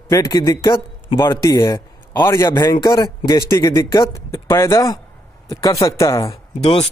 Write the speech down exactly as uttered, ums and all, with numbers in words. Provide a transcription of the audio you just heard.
पेट की दिक्कत बढ़ती है और यह भयंकर गैस्ट्रिक की दिक्कत पैदा कर सकता है। दोस्त।